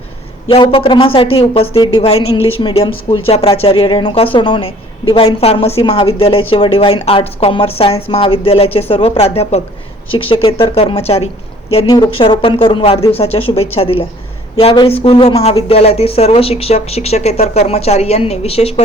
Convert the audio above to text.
या उपक्रमासाठी उपस्थित divine English medium स्कूलच्या प्राचार्य रेणुका सोनवणे, डिव्हाइन फार्मसी महाविद्यालयाचे व divine arts, commerce, science महाविद्यालयाचे सर्व प्राध्यापक, शिक्षकेतर कर्मचारी यांनी वृक्षारोपण करून वाढदिवसाच्या शुभेच्छा दिल्या. यावेळी स्कूल व महाविद्यालयातील सर्व शिक्षक, शिक्षकेतर कर्मचारी यांनी विशेष.